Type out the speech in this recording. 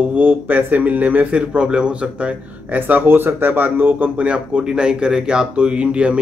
वो पैसे मिलने में फिर प्रॉब्लम हो सकता है। ऐसा हो सकता है बाद में वो कंपनी आपको डिनाई करे कि आप तो इंडिया में।